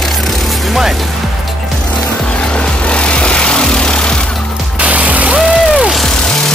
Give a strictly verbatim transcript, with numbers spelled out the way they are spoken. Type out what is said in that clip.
Снимай.